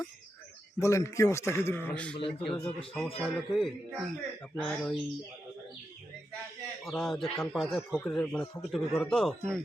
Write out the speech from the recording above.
বলেন কি অবস্থা খেজুরের রস? খেজুরের সমস্যা হলো কি, আপনার ওই ওরা যে কানপাড়াতে ফকির মানে ফকির টকির করে তো।